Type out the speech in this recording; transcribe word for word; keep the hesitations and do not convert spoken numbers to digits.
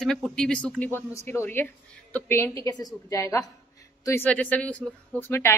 में पुट्टी भी सूखनी बहुत मुश्किल हो रही है, तो पेंट ही कैसे सूख जाएगा, तो इस वजह से भी उसमें उसमें टाइम।